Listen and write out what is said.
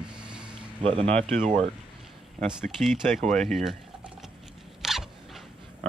Let the knife do the work. That's the key takeaway here. All